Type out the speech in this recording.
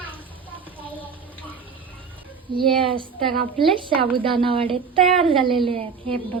Yes, तर आपले साबुदाणा वडे तयार झालेले आहेत. हे बघ.